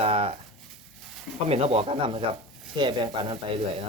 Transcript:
คอมเมนต์มาบอกกันนำนะครับ แชร์แบ่งปันกันไปเรื่อยนะ